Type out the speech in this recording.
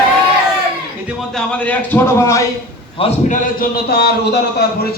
ইতিমধ্যে আমাদের এক ছোট ভাই হসপিটালের জন্য তার উদারতার পরিচয়।